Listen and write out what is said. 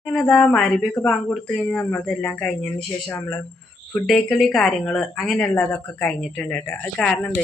അങ്ങനെ അതാ മഗ്‌രിബൊക്കെ ബാങ്ക് കൊടുത്തു കഴിഞ്ഞാൽ നമ്മളതെല്ലാം കഴിഞ്ഞതിന് ശേഷം നമ്മൾ ഫുഡ് കഴിക്കൽ കാര്യങ്ങൾ അങ്ങനെയുള്ളതൊക്കെ കഴിഞ്ഞിട്ടുണ്ട് കേട്ടോ. അത് കാരണം എന്താ?